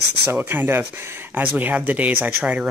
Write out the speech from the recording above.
So it kind of, as we have the days, I try to